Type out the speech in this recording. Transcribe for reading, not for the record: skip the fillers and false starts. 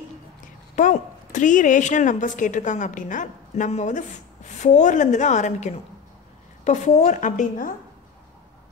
இப்போ 3 rational numbers கேட்டிருக்காங்க அப்படின்னா நம்ம வந்து 4லேருந்து தான் ஆரம்பிக்கணும். இப்போ 4 அப்படின்னா